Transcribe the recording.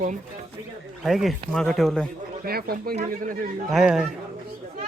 आहे की मागं ठेवलंय. आहे आहे.